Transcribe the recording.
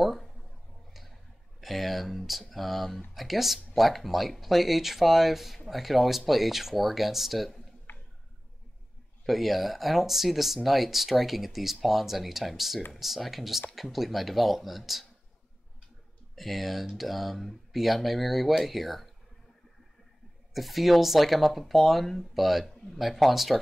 And I guess black might play h5. I could always play h4 against it. But yeah, I don't see this knight striking at these pawns anytime soon, so I can just complete my development and be on my merry way here. It feels like I'm up a pawn, but my pawn structure